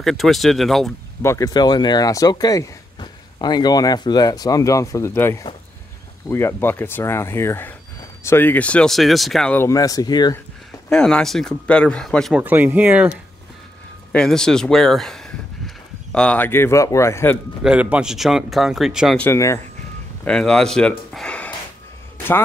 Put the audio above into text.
Bucket twisted and the whole bucket fell in there, and I said, okay, I ain't going after that, so I'm done for the day. We got buckets around here. So you can still see this is kind of a little messy here. Yeah, nice and better, much more clean here. And this is where I gave up, where I had a bunch of concrete chunks in there. And I said, time.